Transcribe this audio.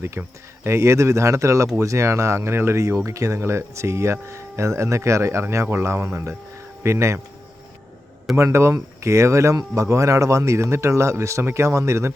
സാധിക്കും? ഏത് വിധാനത്തിലുള്ള പൂജയാണ് അങ്ങനെയുള്ളൊരു യോഗിക്ക് നിങ്ങൾ ചെയ്യുക എന്നൊക്കെ അറിഞ്ഞാൽ കൊള്ളാമെന്നുണ്ട്. പിന്നെ മണ്ഡപം കേവലം ഭഗവാൻ അവിടെ വന്നിരുന്നിട്ടുള്ള, വിശ്രമിക്കാൻ വന്നിരുന്നിട്ടുള്ള.